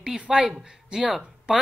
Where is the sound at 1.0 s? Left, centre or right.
Centre.